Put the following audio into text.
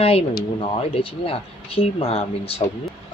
Mà mình muốn nói đấy chính là khi mà mình sống.